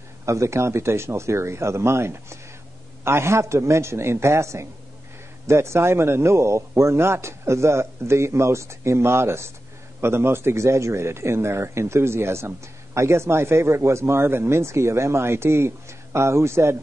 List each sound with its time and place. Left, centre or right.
0.2 s speech: right